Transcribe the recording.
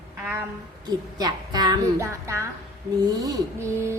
อาม กิจกรรม กิจกรรม นี้ นี้